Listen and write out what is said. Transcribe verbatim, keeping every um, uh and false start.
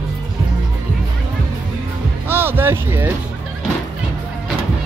Oh, there she is.